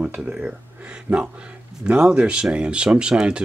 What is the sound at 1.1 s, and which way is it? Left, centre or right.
Speech, right.